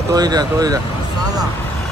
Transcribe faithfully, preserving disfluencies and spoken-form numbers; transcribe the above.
多一点，多一点。